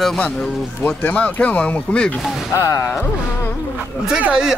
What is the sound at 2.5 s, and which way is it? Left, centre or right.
Speech, left.